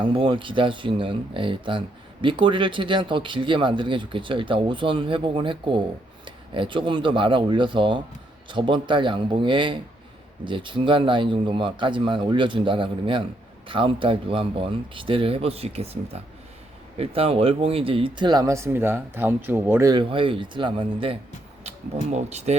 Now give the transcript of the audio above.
양봉을 기대할 수 있는, 일단 밑꼬리를 최대한 더 길게 만드는 게 좋겠죠. 일단 5선 회복은 했고, 조금 더 말아 올려서 저번 달 양봉에 이제 중간 라인 정도만까지만 올려준다라 그러면 다음 달도 한번 기대를 해볼 수 있겠습니다. 일단 월봉이 이제 이틀 남았습니다. 다음 주 월요일, 화요일 이틀 남았는데 한번 뭐 기대.